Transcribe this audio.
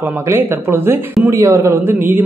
மக்களே, தற்பொழுது பொன்முடி அவர்கள் வந்து நீதி.